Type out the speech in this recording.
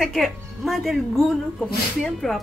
Sé que más de alguno, como siempre, va a